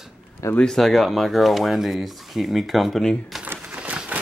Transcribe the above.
At least I got my girl Wendy's to keep me company.